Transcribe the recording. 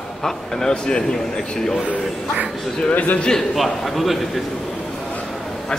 Huh? I never see anyone actually order it. It's legit, right? It's legit, but I don't know if it tastes good. I